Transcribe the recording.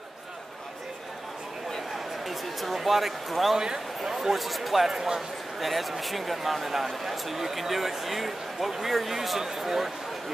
It's a robotic ground forces platform that has a machine gun mounted on it. So you can do it. What we are using it for,